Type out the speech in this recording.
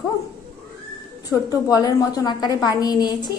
ছোট্ট বলের মতন আকারে বানিয়ে নিয়েছি।